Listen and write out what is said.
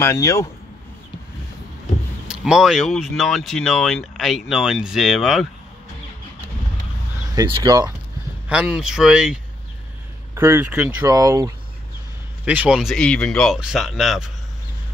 Manual. Miles 99,890. It's got hands-free, cruise control. This one's even got sat nav.